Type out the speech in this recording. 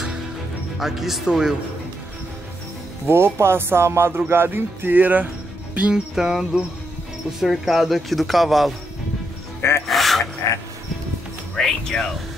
Aqui estou eu. Vou passar a madrugada inteira pintando o cercado aqui do cavalo. Ranger.